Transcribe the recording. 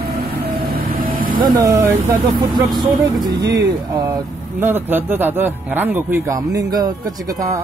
Nana hithāda food truck sora kaji hi, na khalatta thāda ngarānkakhui ka maningakha kachikathā.